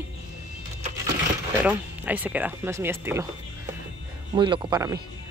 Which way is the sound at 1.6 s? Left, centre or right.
Centre.